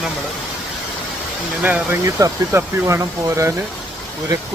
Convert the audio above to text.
നമ്മൾ ഇങ്ങനെ ഇറങ്ങി തപ്പി തപ്പി വേണം പോരാന്.